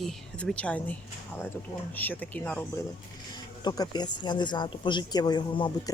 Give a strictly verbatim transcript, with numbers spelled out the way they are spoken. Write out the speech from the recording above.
Звичайний, але тут вон ще такий наробили. То капець, я не знаю, то пожиттєво його, мабуть,